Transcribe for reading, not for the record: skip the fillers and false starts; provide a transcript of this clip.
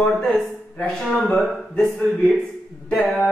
For this rational number, this will be its